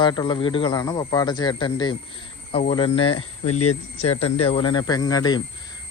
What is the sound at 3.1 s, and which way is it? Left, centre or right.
Speech, left.